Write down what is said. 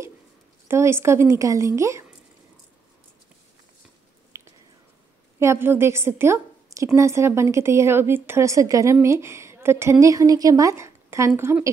तो इसको अभी निकाल देंगे। ये आप लोग देख सकते हो कितना सारा बन के तैयार है। अभी थोड़ा सा गर्म है, तो ठंडे होने के बाद थान को हम।